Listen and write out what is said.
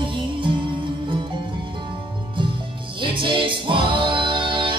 You. It takes one.